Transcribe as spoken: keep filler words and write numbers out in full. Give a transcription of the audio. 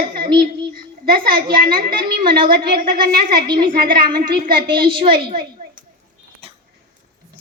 मी तसंच यानंतर मी मनोगत व्यक्त करण्यासाठी मी सादर आमंत्रित करते ईश्वरी.